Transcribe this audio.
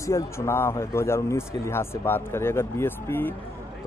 चुनाव है 2019 के लिहाज से बात करें, अगर बीएसपी